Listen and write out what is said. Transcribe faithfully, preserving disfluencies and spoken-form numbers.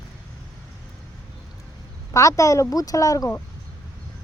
பார்த்தா அதில் பூச்செல்லாம் இருக்கும்.